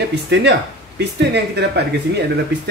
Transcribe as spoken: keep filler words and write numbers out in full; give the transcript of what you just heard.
Piston dia. Piston yang kita dapat dekat sini adalah piston.